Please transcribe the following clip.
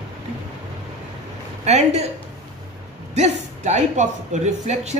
And this type of reflection